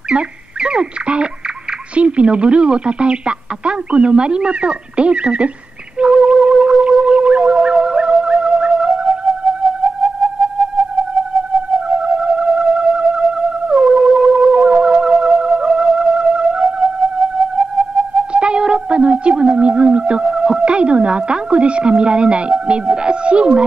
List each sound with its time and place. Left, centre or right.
0.1 s speech: right
5.9 s music: right
7.2 s music: right
11.9 s theremin: right
12.6 s music: centre
13.3 s theremin: right
14.0 s siren: centre
15.0 s music: centre
18.4 s a sound: right